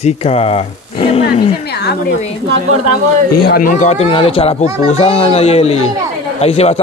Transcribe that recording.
Chica. A mí se me abre, ve. Nos acordamos de... Hija, nunca va a terminar de echar las pupusas, Nayeli. Ahí se va a estar.